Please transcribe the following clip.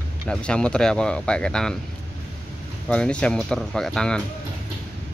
Nggak bisa muter ya pakai tangan. Kalau ini saya muter pakai tangan.